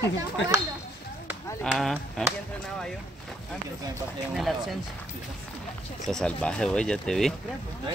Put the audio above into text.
Ah. Aquí entrenaba yo. Antes, en el Arsencio. Sos salvaje, güey, ya te vi.